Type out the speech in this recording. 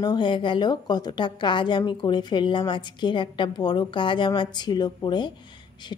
হয়ে গেল, কতটা কাজ আমি করে ফেললাম। আজকের একটা বড় কাজ আমার ছিল পড়ে।